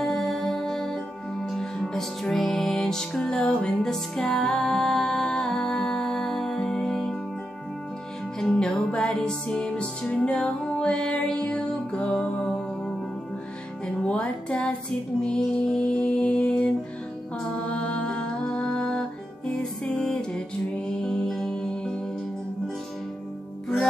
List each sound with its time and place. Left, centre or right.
0.0 s music: centre
8.4 s music: centre
17.6 s mantra: left
19.5 s music: centre